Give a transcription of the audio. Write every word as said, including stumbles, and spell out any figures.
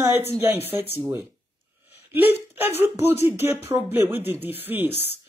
Ya infect we. Leave everybody get problem with the face.